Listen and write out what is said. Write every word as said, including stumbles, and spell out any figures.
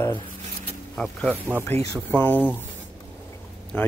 I've cut my piece of foam. I